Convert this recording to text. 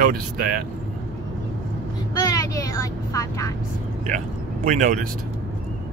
Noticed that. But I did it like 5 times. Yeah, we noticed.